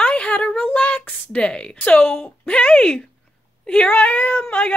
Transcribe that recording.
I had a relaxed day. So, hey, here I am.